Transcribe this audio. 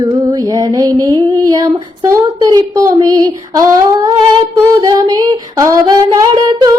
தூயனை நேயம் ஸ்தோத்தரிப்போமே, அற்புதமே அவர் நடத்தும்.